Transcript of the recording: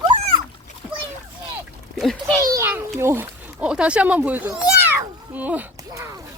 다시 한번 보여줘.